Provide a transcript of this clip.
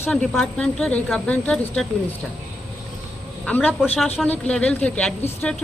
ডিপার্টমেন্টের এই গভর্নমেন্টের স্টেট মিনিস্টার। আমরা প্রশাসনিক লেভেল থেকে, অ্যাডমিনিস্ট্রেটিভ।